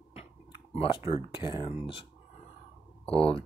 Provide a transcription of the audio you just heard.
Mustard cans, old.